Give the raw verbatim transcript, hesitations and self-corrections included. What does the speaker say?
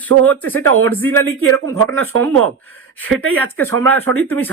Show হচ্ছে, সেটা originally কি এরকম ঘটনা সম্ভব? সেটাই আজকে সরাসরি তুমি।